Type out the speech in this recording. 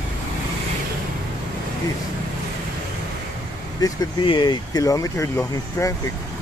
Jeez. This could be a kilometer long traffic.